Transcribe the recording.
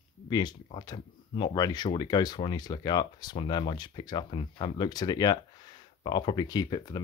I'm not really sure what it goes for. I need to look it up. It's one of them I just picked up and haven't looked at it yet, but I'll probably keep it for the